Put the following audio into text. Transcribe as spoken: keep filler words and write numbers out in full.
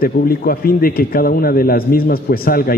Público a fin de que cada una de las mismas pues salga.